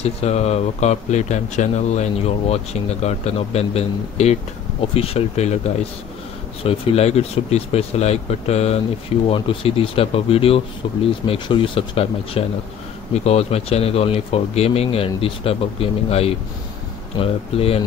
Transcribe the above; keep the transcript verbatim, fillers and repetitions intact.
This is a Waqar Playtime channel and you're watching the Garten of Banban eight official trailer, guys. So if you like it, so please press the like button. If you want to see these type of videos, so please make sure you subscribe my channel, because my channel is only for gaming, and this type of gaming I uh, play and